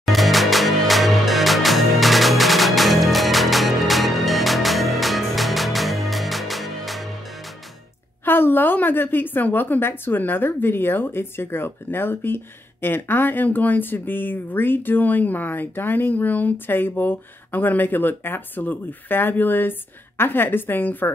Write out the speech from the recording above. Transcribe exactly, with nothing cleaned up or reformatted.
Hello, my good peeps, and welcome back to another video. It's your girl Penelope, and I am going to be redoing my dining room table. I'm gonna make it look absolutely fabulous. I've had this thing for